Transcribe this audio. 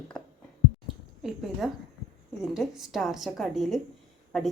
ഇപ്പോൾ ഇതാ ഇതിന്റെ സ്റ്റാർച്ചൊക്കെ അടിയിൽ.